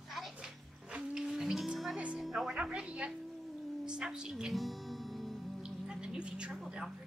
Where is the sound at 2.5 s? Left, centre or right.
Centre.